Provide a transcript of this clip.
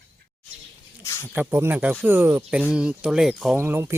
ครับผมนั่นก็คือเป็นตัวเลขของหลวงพี่